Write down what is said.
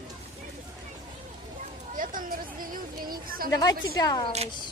Я там разделил для них самую Давай тебя.